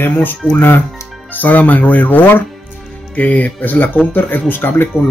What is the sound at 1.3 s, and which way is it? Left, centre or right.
Speech, left.